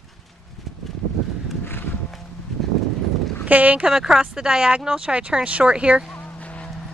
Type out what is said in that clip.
Okay, and come across the diagonal. Try to turn short here.